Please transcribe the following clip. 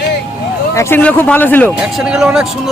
অ্যাকশনগুলো খুব ভালো ছিল। অ্যাকশন গুলো অনেক সুন্দর।